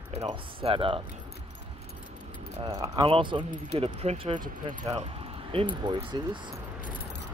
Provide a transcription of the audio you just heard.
it all set up. I'll also need to get a printer to print out invoices.